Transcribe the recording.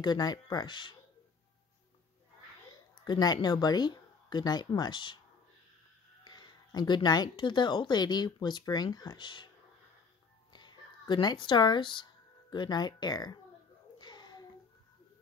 Good night, brush. Good night, nobody. Good night, mush. And good night to the old lady whispering hush. Good night, stars. Good night, air.